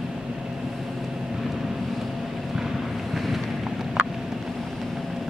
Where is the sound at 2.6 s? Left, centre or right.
Centre.